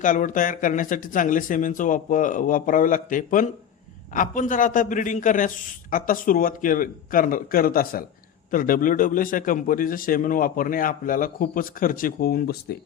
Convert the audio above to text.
कालवड तयार करण्यासाठी चांगले सेमेनचं वापरावे लागते. पण आपण जर आता ब्रीडिंग करण्यास आता सुरुवात करत असाल तर WWS या कंपनीचे सेमेन वापरणे आपल्याला खूपच खर्चिक होऊन बसते.